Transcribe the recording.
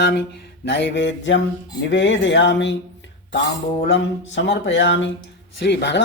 నైవేద్యం నివేదయామి. తాంబూలం సమర్పయామి. శ్రీ భగ.